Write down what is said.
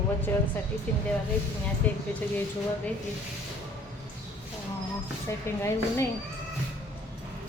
વચ્ચે અંશા ટિફિન દેવા ગઈ હતી, ત્યાંથી એક બે જગ્યાએ જોવા ગઈ હતી, સેટિંગ આવ્યું નહીં.